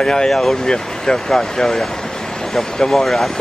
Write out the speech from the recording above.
Naayarunniaqtitaukaatauyaq. Tamauna.